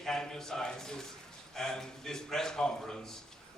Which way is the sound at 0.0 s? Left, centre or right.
Centre.